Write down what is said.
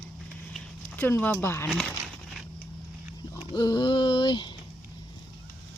จนว่าบาน น้องเอ้ย